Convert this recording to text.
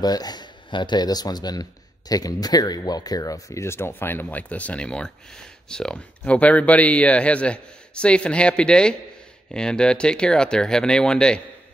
But I tell you, this one's been taken very well care of. You just don't find them like this anymore. So I hope everybody has a safe and happy day, and take care out there. Have an A1 day.